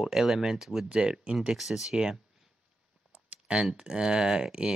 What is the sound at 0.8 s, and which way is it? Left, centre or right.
Speech, centre.